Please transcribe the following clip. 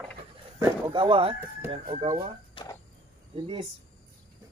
Brand Ogawa, eh. Brand Ogawa. Jenis.